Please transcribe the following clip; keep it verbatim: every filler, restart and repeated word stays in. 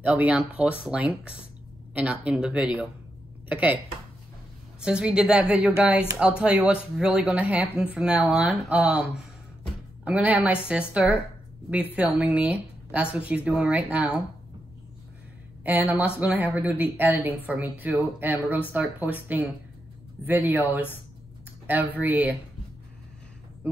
They'll be on post links and not in the video. Okay. Since we did that video, guys, I'll tell you what's really gonna happen from now on. Um, I'm gonna have my sister be filming me. That's what she's doing right now. And I'm also gonna have her do the editing for me too. And we're gonna start posting videos every